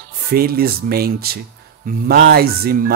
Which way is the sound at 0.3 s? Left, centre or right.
Right.